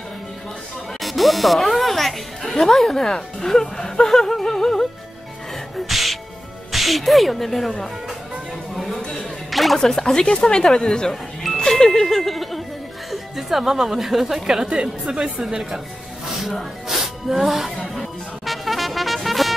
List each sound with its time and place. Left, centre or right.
1.0 s speech: centre
4.1 s a sound: centre
5.9 s music: centre
6.7 s speech: centre
8.7 s a sound: centre
9.5 s music: centre
9.8 s speech: centre
11.5 s music: centre
13.1 s a woman's voice: centre
16.3 s snake: centre
17.0 s music: centre